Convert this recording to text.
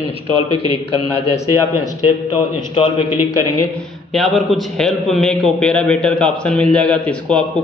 Install पे click करना है। जैसे ही आप स्टेप इंस्टॉल पे क्लिक करेंगे, यहाँ पर कुछ help make opera better का ऑप्शन मिल जाएगा, तो इसको आपको।